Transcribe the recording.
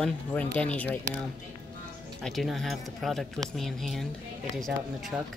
We're in Denny's right now. I do not have the product with me in hand. It is out in the truck.